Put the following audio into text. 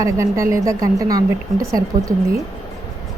అరగంట లేదా గంట నానబెట్టుకుంటే సరిపోతుంది.